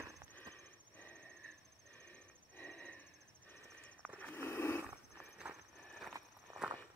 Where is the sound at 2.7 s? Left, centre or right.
Centre.